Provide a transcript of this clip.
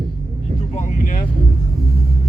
I tuba u mnie.